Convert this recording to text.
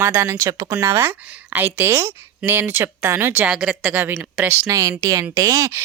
సమాధానం చెప్పుకున్నావా? అయితే నేను చెప్తాను, జాగ్రత్తగా విను. ప్రశ్న ఏంటి అంటే,